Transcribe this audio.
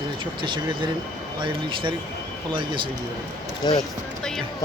Çok teşekkür ederim. Hayırlı işler, kolay gelsin diyorum. Evet. Dayım.